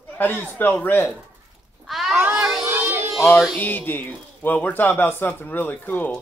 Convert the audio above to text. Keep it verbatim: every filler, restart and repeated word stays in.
How do you spell red? R E D. R E D. Well, we're talking about something really cool.